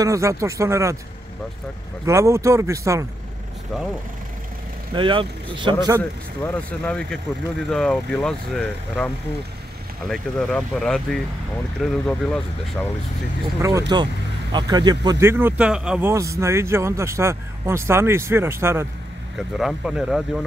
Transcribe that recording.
Zato što ne radi. Baš tako. Baš Glava u torbi stalno. Stalno. Ne, ja sam sad... Stvara se navike kod ljudi da obilaze rampu, a nekada rampa radi, a oni krenu da obilaze. Dešavali su se i ti slučajevi. Upravo to. A kad je podignuta, a voz naiđe, onda šta? On stane i svira, šta radi? Kad rampa ne radi, on